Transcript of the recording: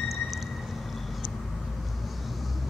(no speech)